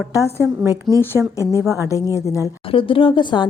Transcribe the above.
Potassium, magnesium എന്നിവ അടങ്ങിയതിനാൽ ഹൃദ്രോഗ.